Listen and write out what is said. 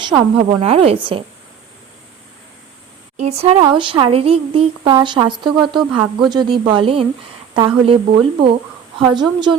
সম্ভাবনা রয়েছে। এছাড়াও শারীরিক দিক বা স্বাস্থ্যগত ভাগ্য যদি বলেন, তাহলে বলবো হজমজনিত।